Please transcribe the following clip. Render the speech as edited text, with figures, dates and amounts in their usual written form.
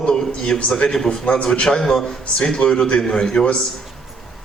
І взагалі був надзвичайно світлою людиною. І ось.